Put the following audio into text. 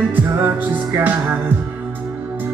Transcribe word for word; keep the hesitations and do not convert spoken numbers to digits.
Touch the sky.